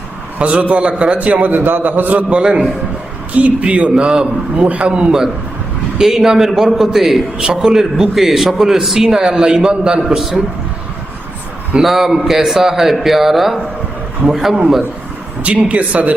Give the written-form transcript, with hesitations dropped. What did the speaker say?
হজরতওয়ালা করাচি আমাদের দাদা হজরত বলেন, কি প্রিয় নাম মুহাম্মদ। এই নামের বরকতে সকলের বুকে, সকলের সিনায় আল্লাহ ইমান দান করছেন। নাম कैसा है प्यारा मुहम्मद, जिनके।